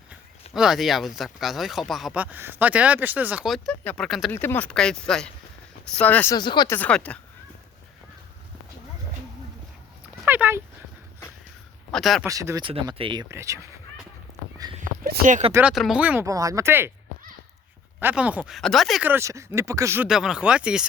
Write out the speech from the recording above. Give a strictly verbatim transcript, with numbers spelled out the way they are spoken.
Ну, давайте я буду так показувати. Хопа, хопа. Давайте, я пішли, заходьте. Я проконтролюю, ти можеш поки йти. Все, все, заходьте, заходьте. Bye-bye. А тепер пошли дивитися, де Матвій її пряче. Я як оператор можу йому допомагати. Матвій! Я помогу. А давайте я, короче, не покажу, де вона ховається, якщо.